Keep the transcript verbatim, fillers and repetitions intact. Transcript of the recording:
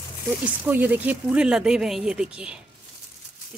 तो इसको ये देखिए पूरे लदे हुए हैं, ये देखिए।